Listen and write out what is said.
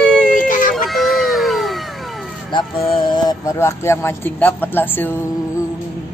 Ikan apa tuh? Dapat, baru aku yang mancing dapat langsung.